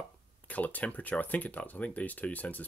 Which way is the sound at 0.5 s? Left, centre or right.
Left.